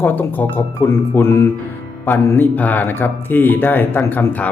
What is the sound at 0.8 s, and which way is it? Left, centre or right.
Speech, left.